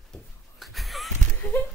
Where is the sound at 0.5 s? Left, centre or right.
Centre.